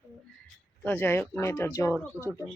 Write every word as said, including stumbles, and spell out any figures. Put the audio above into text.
তো যাই হোক, মেয়েটার জ্বর প্রচুর।